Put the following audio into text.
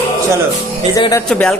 চলো, এই জায়গাটা হচ্ছে।